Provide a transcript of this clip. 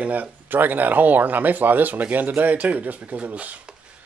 Dragging that horn. I may fly this one again today too, just because it was.